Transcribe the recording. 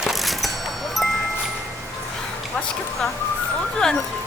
맛있겠다. 소주 안주.